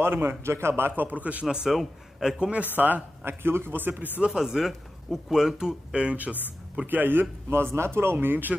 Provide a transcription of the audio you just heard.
Forma de acabar com a procrastinação é começar aquilo que você precisa fazer o quanto antes, porque aí nós naturalmente